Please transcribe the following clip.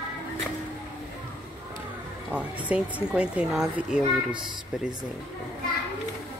Ó, 159 euros, por exemplo.